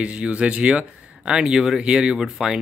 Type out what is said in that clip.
Usage here, and here you would find